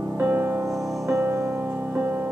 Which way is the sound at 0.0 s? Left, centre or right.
Right.